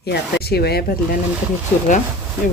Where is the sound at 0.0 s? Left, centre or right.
Left.